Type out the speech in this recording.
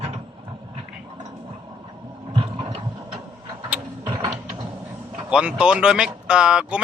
Control โดยแม็กกู